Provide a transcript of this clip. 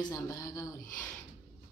Mba haka uriri.